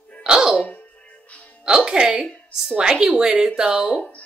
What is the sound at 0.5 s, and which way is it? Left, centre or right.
Music, centre.